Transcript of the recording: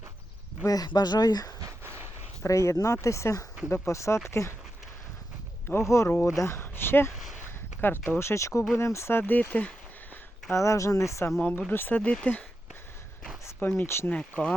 Бажаю приєднатися до посадки огорода. Ще картошечку будемо садити, але вже не сама буду садити, з помічниками.